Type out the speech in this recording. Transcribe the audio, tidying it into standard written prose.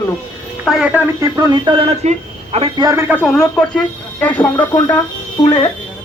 তাই এটা আমি তীব্র নিন্দা জানাচ্ছি। আমি পিআরবির কাছে অনুরোধ করছি এই সংরক্ষণটা তুলে।